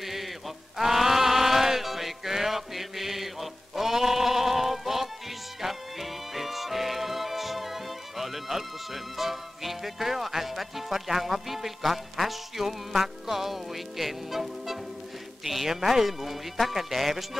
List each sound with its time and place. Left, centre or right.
0.0 s music: centre
0.7 s a sound: centre
5.6 s music: centre
15.4 s speech: centre